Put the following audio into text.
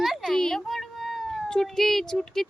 চুটকি চুটকি চুটকি।